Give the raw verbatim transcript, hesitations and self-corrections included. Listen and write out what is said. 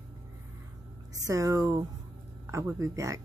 So I will be back.